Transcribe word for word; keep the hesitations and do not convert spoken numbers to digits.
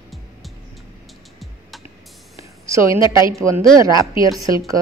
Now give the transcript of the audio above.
So இந்த type வந்து ரேப்பியர் silk.